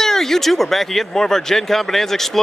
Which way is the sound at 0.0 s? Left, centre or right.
Centre.